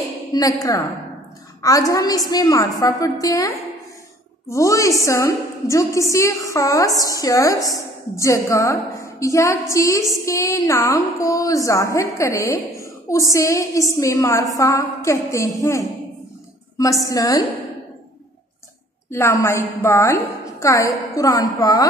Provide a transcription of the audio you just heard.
नकरा। आज हम इसमें मारफा पढ़ते हैं। वो इसम जो किसी ख़ास शख्स, जगह या चीज़ के नाम को ज़ाहिर करे उसे इसमें मारफा कहते हैं। मसलन अल्लामा इकबाल, कुरान पाक।